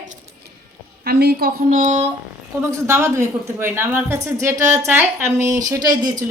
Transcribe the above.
আমি কখনো কোনো কিছু দামাদামি করতে পারি না, আমার কাছে যেটা চাই আমি সেটাই দিয়ে চলে।